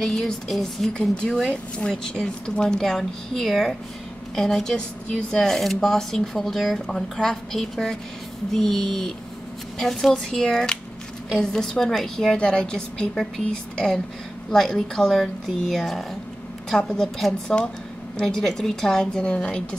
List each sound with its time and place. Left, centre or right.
0.0 s speech: centre
1.1 s speech: centre
12.4 s a woman's voice: centre